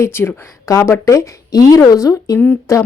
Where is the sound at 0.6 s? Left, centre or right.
Left.